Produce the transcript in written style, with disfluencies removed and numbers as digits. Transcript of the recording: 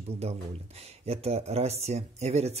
Был доволен. Это Расти Эверетт.